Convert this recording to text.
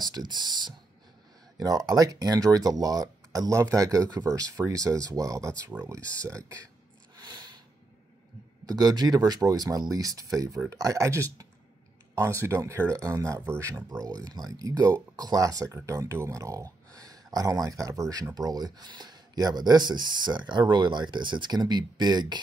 It's, you know, I like androids a lot. I love that Goku vs. Frieza as well. That's really sick. The Gogeta vs. Broly is my least favorite. I just honestly don't care to own that version of Broly. Like, you go classic or don't do them at all. I don't like that version of Broly. Yeah, but this is sick. I really like this. It's going to be big.